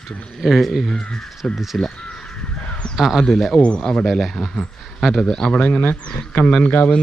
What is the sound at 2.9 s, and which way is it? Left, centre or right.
Speech, centre.